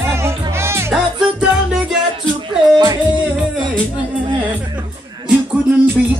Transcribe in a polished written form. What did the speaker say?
That's the time they get to play. You couldn't be.